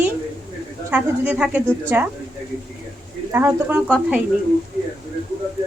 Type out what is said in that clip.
সাথে যদি থাকে দুধ চা, তাহলে তো কোনো কথাই নেই।